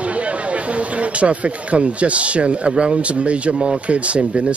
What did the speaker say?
Traffic congestion around major markets in Benin.